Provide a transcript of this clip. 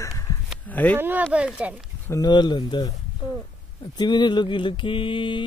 है? फनुवा बोल्छन्। फनुवाल हुन्छ। तिमी नि लुकी लुकी।